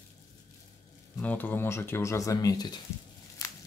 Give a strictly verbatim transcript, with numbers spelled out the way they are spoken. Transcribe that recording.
Ну вот вы можете уже заметить.